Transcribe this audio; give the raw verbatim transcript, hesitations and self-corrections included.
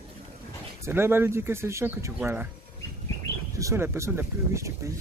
C'est là qu'il va lui dire que ces gens que tu vois là, ce sont les personnes les plus riches du pays.